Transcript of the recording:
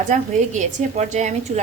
ভাজা হয়ে গিয়েছে। এ পর্যায়ে আমি চুলা